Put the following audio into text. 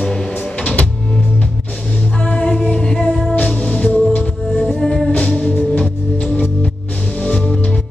I held the water.